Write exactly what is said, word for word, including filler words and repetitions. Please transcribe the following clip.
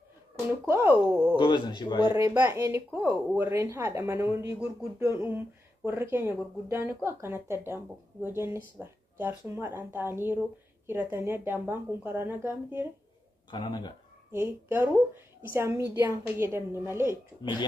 Kun koo Gobeezan ishee baay'ee. Warreen baay'een koo warreen haadha manoolii gurguddoon uum- warri keenya gurguddaan koo akkanatti addaan bu'u yoo jennis bara jaarsummaadhaan ta'anii yeroo hiratanii addaan ba'an kun karaa nagaa mitiire. Karaa nagaadha. Eh, Garuu isaan miidiyaan fayyadamne malee jechuudha. Miidiyaa.